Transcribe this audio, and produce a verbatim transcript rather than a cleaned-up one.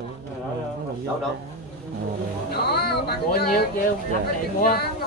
Đâu đâu. Mua nhiêu kêu thằng này mua.